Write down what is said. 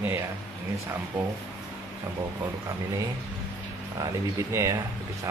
Ya, ini sampo produk kami nih. Nah, ini bibitnya ya, bibit.